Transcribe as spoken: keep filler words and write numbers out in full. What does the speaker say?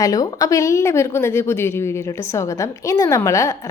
Hello, അപ്പോൾ എല്ലാവർക്കും ഇന്നത്തെ പുതിയൊരു വീഡിയോയിലോട്ട് സ്വാഗതം. ഇന്ന് നമ്മൾ